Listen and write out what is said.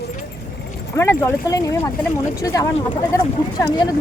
আমার না জলের তলায় নেমে মাঝখানে মনে হচ্ছিলো যে আমার মাথাটা যেন ঘুরছে, আমি যেন।